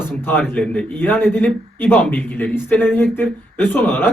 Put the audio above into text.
Kasım tarihlerinde ilan edilip IBAN bilgileri istenecektir ve son olarak